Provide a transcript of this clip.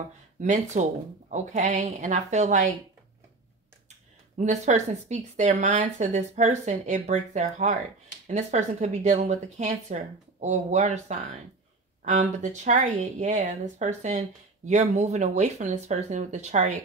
Mental, okay? And I feel like when this person speaks their mind to this person, it breaks their heart. And this person could be dealing with a Cancer or water sign. But the Chariot, yeah, this person, you're moving away from this person with the Chariot.